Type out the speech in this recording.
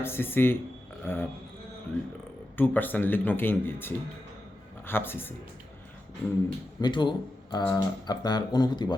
CC 2% লিগনোকেইন দিয়েছি, half CC. Mithu, আপনার অনুভূতি।